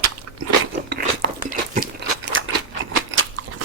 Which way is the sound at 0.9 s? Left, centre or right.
Right.